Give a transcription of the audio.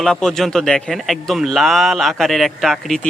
গলা পর্যন্ত দেখেন একদম লাল আকারের একটা আকৃতি।